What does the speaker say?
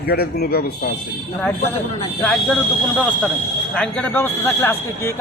গার্ডের কোনো ব্যবস্থা আছে? নাইট গার্ডের তো কোনো ব্যবস্থা নেই। নাইট গার্ডের ব্যবস্থা থাকলে আজকে কি?